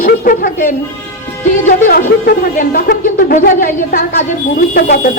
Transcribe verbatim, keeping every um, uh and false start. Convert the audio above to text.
অসুস্থ থাকেন, স্ত্রী যদি অসুস্থ থাকেন, তখন কিন্তু বোঝা যায় যে তার কাজের গুরুত্ব কতটা।